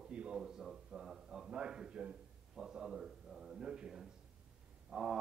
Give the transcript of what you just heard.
Kilos of nitrogen plus other nutrients.